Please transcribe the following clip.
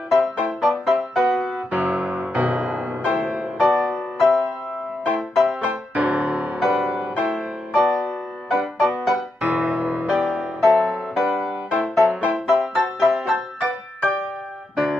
(no speech)